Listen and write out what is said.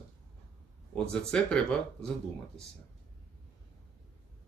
От за це треба задуматися.